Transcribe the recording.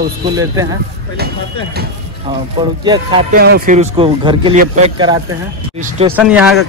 उसको लेते हैं, पहले खाते हैं। हाँ, पड़ुकिया खाते हैं फिर उसको घर के लिए पैक कराते हैं। स्टेशन यहाँ का।